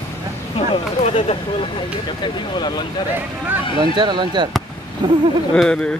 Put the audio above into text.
Launcher, launcher. Aduh.